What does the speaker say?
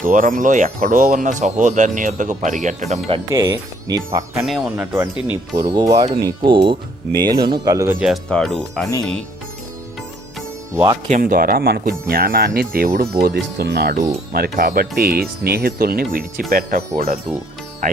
దూరంలో ఎక్కడో ఉన్న సహోదరుని యొద్దకు పరిగెట్టడం కంటే నీ పక్కనే ఉన్నటువంటి నీ పొరుగువాడు నీకు మేలును కలుగజేస్తాడు అని వాక్యం ద్వారా మనకు జ్ఞానాన్ని దేవుడు బోధిస్తున్నాడు. మరి కాబట్టి స్నేహితుల్ని విడిచిపెట్టకూడదు.